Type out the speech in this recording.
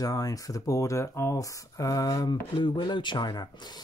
Design for the border of Blue Willow China.